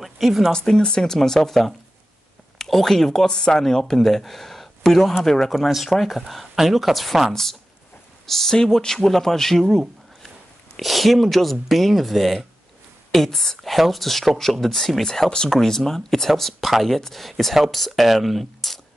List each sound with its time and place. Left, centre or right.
0.0 s a sound: centre
0.5 s speech: centre
8.3 s a man's voice: centre
13.6 s speech: centre